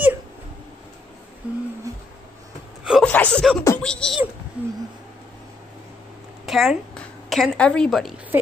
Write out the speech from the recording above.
Can everybody fit?